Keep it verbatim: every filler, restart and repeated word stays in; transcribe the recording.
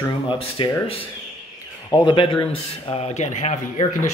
Room upstairs. All the bedrooms, uh, again, have the air conditioning.